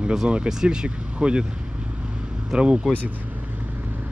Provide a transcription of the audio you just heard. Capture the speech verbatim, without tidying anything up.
Газонокосильщик ходит, траву косит.